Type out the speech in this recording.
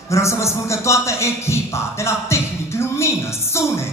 Vreau să vă spun că toată echipa, de la tehnic, lumină, sunet,